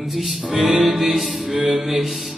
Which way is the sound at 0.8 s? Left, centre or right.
Centre.